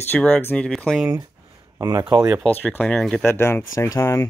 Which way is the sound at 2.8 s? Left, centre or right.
Centre.